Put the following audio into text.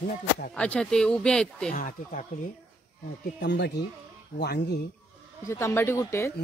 ना ती काकडी. अच्छा, ते उभे आहेत ते. हा, ते काकडी, ती तंबाटी, वांगी. अच्छा, तंबाटी कुठे आहेत?